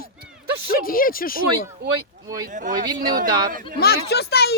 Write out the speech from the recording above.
Та що є чи що? Ой, ой, ой, ой, вільний удар. Макс, що стоїш?